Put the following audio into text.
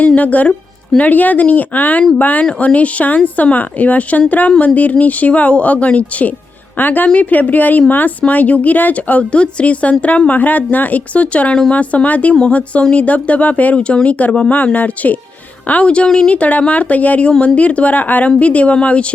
નગર નડિયાદની આન બાન અને શાન સમા એવા સંતરામ મંદિરની સેવાઓ અગણિત છે. આગામી ફેબ્રુઆરી માસમાં યોગીરાજ અવધૂત શ્રી સંતરામ મહારાજના 194માં સમાધિ મહોત્સવની દબદબાભેર ઉજવણી કરવામાં આવનાર છે. આ ઉજવણીની તડામાર તૈયારીઓ મંદિર દ્વારા આરંભી દેવામાં આવી છે.